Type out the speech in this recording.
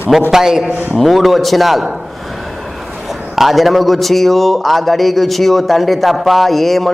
33 వచనాలు. ఆ దినము గుచ్చియు ఆ గడి గుచ్చియు తండ్రి తప్ప ఏ.